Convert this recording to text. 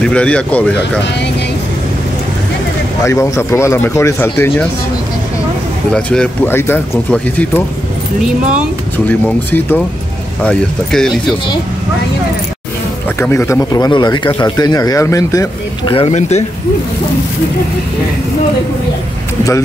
Librería Kobe acá. Ahí vamos a probar las mejores salteñas de la ciudad de Puno. Ahí está, con su ajicito. Limón. Su limoncito. Ahí está, qué delicioso. Acá, amigos, estamos probando la rica salteña. Realmente, realmente.